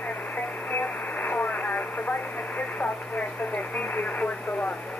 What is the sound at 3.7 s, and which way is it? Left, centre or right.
Speech, left.